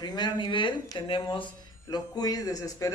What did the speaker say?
Primer nivel tenemos los cuyes desesperados.